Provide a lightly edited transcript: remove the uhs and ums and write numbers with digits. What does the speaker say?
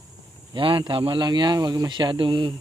Yan, tama lang yan. Huwag masyadong.